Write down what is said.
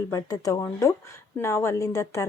ಬಟ್ಟೆ ತೊಗೊಂಡು ನಾವು ಅಲ್ಲಿಂದ.